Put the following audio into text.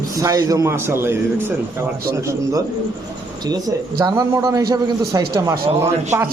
সাইজও মাশাআল্লাহ, এই যে দেখছেন কালারটা অনেক সুন্দর, ঠিক আছে। জার্মান মডার্ন হিসাবে কিন্তু সাইজটা মাশাআল্লাহ। 5।